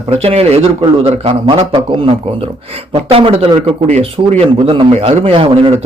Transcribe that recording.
பிரச்சனைகளை எதிர்கொள்வதற்கான மனப்பக்குவம் நமக்கு வந்துடும். 10ஆம் இடத்தில் இருக்கக்கூடிய சூரியன் புதன் நம்மை அருமையாக வழிநடத்துவார்.